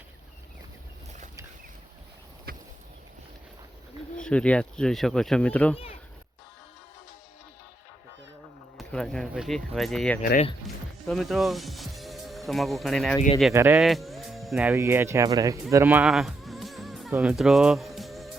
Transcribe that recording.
સૂર્યાસ્ત જોઈ શકો છો મિત્રો. તો ચલો, મળીએ થોડા સમય પછી, હવે જઈએ ઘરે. તો મિત્રો, તમાકુ ખણીને આવી ગયા છે ઘરે ને આવી ગયા છે આપણે ખેતરમાં. તો મિત્રો.